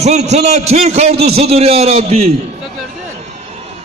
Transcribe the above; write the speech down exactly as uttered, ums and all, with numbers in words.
Fırtına Türk ordusudur ya Rabbi.